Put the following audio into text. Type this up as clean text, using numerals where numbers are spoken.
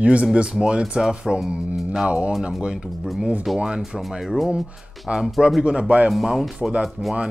Using this monitor from now on. I'm going to remove the one from my room. I'm probably gonna buy a mount for that one.